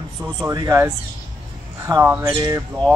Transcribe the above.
So sorry guys, हाँ मेरे blog.